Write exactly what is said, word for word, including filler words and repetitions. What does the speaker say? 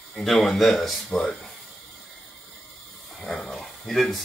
Doing this, but I don't know. You didn't.